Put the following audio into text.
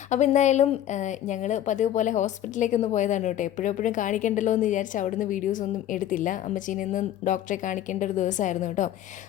അപ്പോൾ എന്തായാലും ഞങ്ങൾ പതിവ് പോലെ ഹോസ്പിറ്റലിലേക്കൊന്ന് പോയതാണ് കേട്ടോ. എപ്പോഴും എപ്പോഴും കാണിക്കണ്ടല്ലോ എന്ന് വിചാരിച്ച് അവിടുന്ന് വീഡിയോസൊന്നും എടുത്തില്ല. അമ്മച്ചീനെ ഇന്ന് ഡോക്ടറെ കാണിക്കേണ്ട ഒരു ദിവസമായിരുന്നു കേട്ടോ.